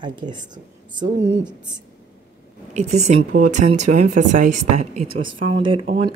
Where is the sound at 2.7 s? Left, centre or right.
Right.